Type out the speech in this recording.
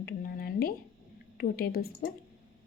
ఉంటున్నానండి. 2 table spoon.